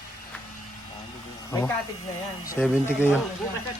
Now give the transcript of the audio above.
Oh. May katig na yan. 70 kayo. Bukas at